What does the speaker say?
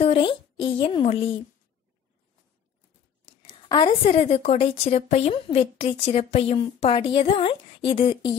துறை இயன்மொழி. அரசரது கொடை சிறப்பையும் வெற்றி சிறப்பையும் பாடியதால் இது.